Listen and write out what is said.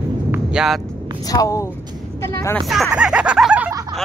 อย่าเช่า ตนา ตนา